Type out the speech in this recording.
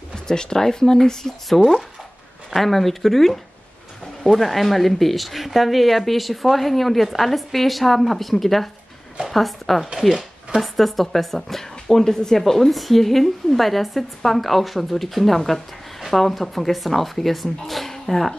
Dass der Streifen man nicht sieht. So. Einmal mit Grün oder einmal in Beige. Da wir ja beige Vorhänge und jetzt alles beige haben, habe ich mir gedacht, passt, ah, hier, passt das doch besser. Und das ist ja bei uns hier hinten bei der Sitzbank auch schon so. Die Kinder haben gerade Bauerntopf von gestern aufgegessen. Ja.